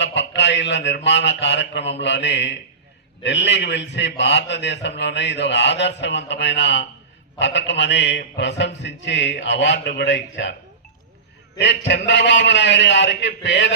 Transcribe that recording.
పక్కా ఇళ్ల నిర్మాణ కార్యక్రమంలోని ఢిల్లీకి పిలిచి భారతదేశంలోనే ఇది ఒక ఆదర్శవంతమైన పథకమని ప్రశంసించి అవార్డు కూడా ఇచ్చారు. చంద్రబాబు నాయుడు గారికి పేద